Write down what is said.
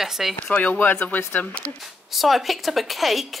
Jessie, for your words of wisdom. So I picked up a cake.